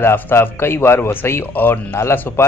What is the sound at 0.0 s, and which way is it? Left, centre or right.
A man's voice, left.